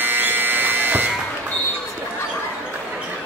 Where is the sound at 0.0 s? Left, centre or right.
Right.